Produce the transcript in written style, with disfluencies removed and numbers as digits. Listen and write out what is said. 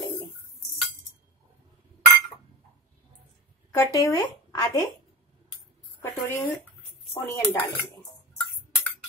कटे हुए आधे कटोरी ऑनियन डालेंगे।